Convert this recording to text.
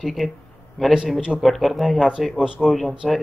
ठीक है, मैंने इस इमेज को कट करना है यहाँ से और उसको जो है।